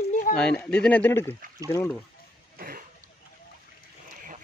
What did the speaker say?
ഇതിനെടുക്ക്, ഇതിനെ കൊണ്ടുപോ.